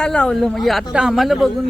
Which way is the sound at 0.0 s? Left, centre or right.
Centre.